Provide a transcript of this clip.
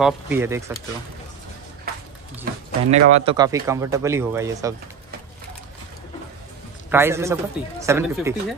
Soft भी है, देख सकते हो जी। पहनने के बाद तो काफ़ी कंफर्टेबल ही होगा ये सब। प्राइस है सब 750 है।